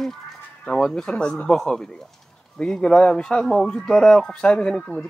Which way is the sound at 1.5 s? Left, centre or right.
Centre.